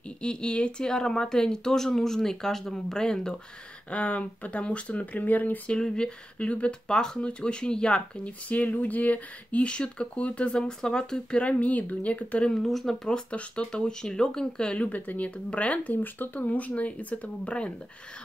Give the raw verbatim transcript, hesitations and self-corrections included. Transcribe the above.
И, и, и эти ароматы, они тоже нужны каждому бренду, э, потому что, например, не все люди любят пахнуть очень ярко, не все люди ищут какую-то замысловатую пирамиду, некоторым нужно просто что-то очень легонькое, любят они этот бренд, им что-то нужно из этого бренда.